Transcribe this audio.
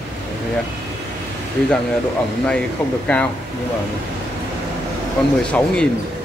Tuy rằng độ ẩm hôm nay không được cao nhưng mà con 16.000.